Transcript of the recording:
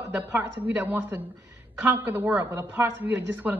The parts of you that wants to conquer the world, but the parts of you that just want to